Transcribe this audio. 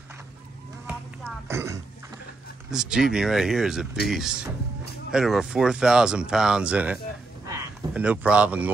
This jeepney right here is a beast. Had over 4,000 pounds in it, and no problem.